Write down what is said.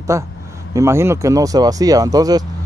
Me imagino que no se vacía. Entonces,